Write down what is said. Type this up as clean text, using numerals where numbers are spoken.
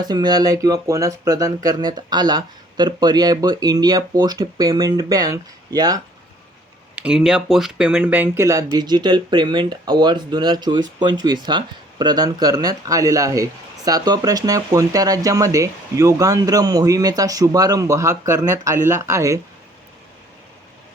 मिळाला आहे किंवा कोणास प्रदान करण्यात आला? तर पर्याय ब, India post payment bank. या India post payment बँकेला digital payment awards 2024-25 हा प्रदान करण्यात आलेला आहे. सातवा प्रश्न आहे, कोणत्या राज्यामध्ये योगांध्र मोहिमेचा शुभारंभ हा करण्यात आलेला आहे?